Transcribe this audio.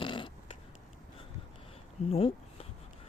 Non.